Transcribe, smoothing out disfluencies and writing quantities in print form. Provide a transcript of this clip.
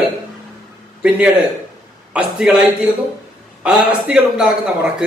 പിന്നീട് അസ്ഥികളായിത്തീരുന്നു. ആ അസ്ഥികൾ ഉണ്ടാകുന്ന മുറക്ക്.